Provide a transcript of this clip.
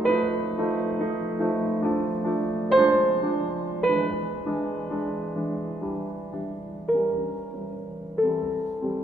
(no speech)